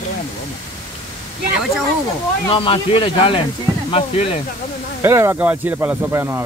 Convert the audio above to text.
No, más chile, chale. Más chile. Pero se va a acabar el chile para la sopa, ya no va a haber.